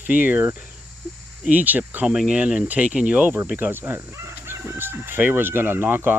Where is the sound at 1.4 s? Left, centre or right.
Right.